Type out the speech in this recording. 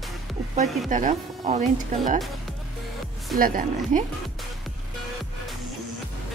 ऊपर की तरफ ऑरेंज कलर लगाना है।